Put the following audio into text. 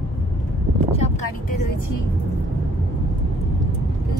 সব গাড়িতে রয়েছি।